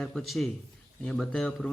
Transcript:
ત્યાર પછી અહીંયા બતાવ્યા પ્રમાણે.